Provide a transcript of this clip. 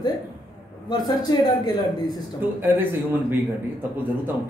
వారు సెర్చ్ చేయడానికి ఎలాంటి system? To err is human being అండి, తప్పులు జరుగుతూ ఉంటాయి.